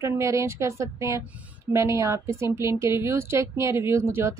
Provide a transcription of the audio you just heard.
में अरेंज कर सकते हैं। मैंने यहाँ पे सिंपली इनके रिव्यूज़ चेक किए हैं, रिव्यूज़ मुझे।